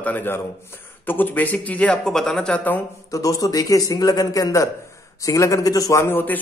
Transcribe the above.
बताने जा रहा हूं। तो कुछ बेसिक चीजें आपको बताना चाहता हूं। तो दोस्तों देखिए, सिंह लगन के अंदर सिंह लगन के जो स्वामी होते हैं।